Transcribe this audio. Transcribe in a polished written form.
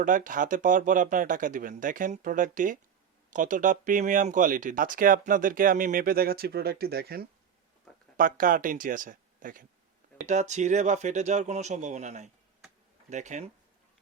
Product হাতে পাওয়ার পর আপনারা টাকা দিবেন। দেখেন প্রোডাক্টটি কতটা প্রিমিয়াম কোয়ালিটি। আজকে আপনাদেরকে আমি মেপে দেখাচ্ছি প্রোডাক্টটি। দেখেন পাক্কা 8 ইঞ্চি আছে। দেখেন এটা ছিঁড়ে বা ফেটে যাওয়ার কোনো সম্ভাবনা নাই। দেখেন।